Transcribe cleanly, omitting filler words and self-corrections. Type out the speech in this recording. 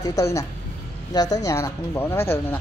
Triệu tư nè, ra tới nhà nè, nguyên bộ nó máy thường này nè.